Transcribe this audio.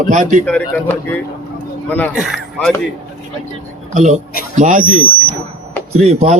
Party కార్యకర్తలకి మన మాజీ శ్రీ పాల.